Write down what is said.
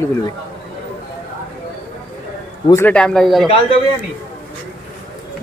बिल्कुल भी। पूछ ले, टाइम लगेगा तो। निकाल दोगे या नहीं?